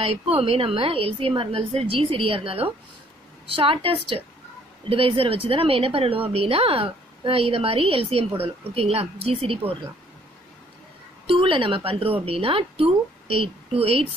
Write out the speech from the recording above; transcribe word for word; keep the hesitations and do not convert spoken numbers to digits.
எப்போவுமே நம்ம எல்சிஎம்மாக இருந்தாலும் சரி ஜிசிடியாக இருந்தாலும் ஷார்ட்டஸ்ட் டிவைசரை வச்சு தான் நம்ம என்ன பண்ணணும் அப்படின்னா இதை மாதிரி எல்சிஎம் போடணும். ஓகேங்களா? ஜிசிடி போடலாம். டூவில் நம்ம பண்ணுறோம் அப்படின்னா two eight two eight.